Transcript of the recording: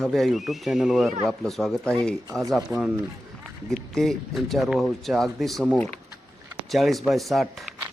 या यूट्यूब चॅनलवर आपलं स्वागत आहे. आज आपण गित्ते यांच्या रो हाऊसच्या अगदी समोर 40 बाय 60.